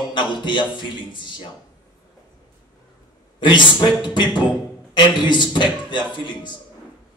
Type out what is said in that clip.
Na gũtĩa feelings ciao. Respect people and respect their feelings.